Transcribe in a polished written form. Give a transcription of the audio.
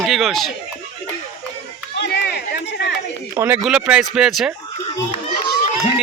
কি ঘোষ অনেকগুলো প্রাইজ পেয়েছে।